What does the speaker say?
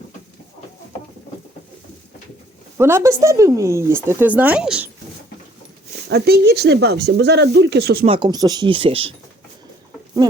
Вона без тебе вміє їсти, ти знаєш? А ти їч не бався, бо зараз дульки со смаком їсиш. Ми.